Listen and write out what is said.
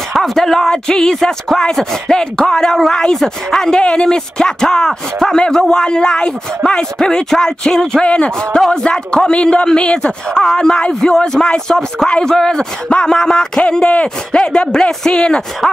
Of the Lord Jesus Christ. Let God arise and the enemy scatter from everyone's life. My spiritual children, those that come in the midst, all my viewers, my subscribers, my Mama Kendi, let the blessing of